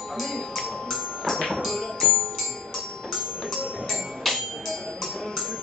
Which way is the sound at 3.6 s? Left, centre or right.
Right.